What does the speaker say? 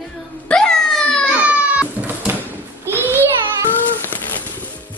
Boo! Yeah!